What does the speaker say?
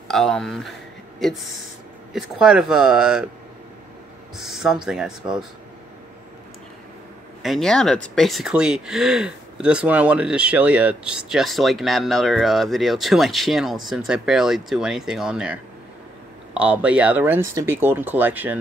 It's quite of a something, I suppose. And yeah, that's basically just what I wanted to show you, just so I can add another video to my channel, since I barely do anything on there. But yeah, the Ren Stimpy Golden Collection.